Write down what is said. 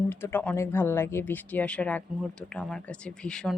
মুহূর্তটা অনেক ভালো লাগে। বৃষ্টি আসার আগ মুহূর্তটা আমার কাছে ভীষণ।